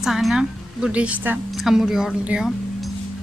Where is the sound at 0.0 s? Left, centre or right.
Centre.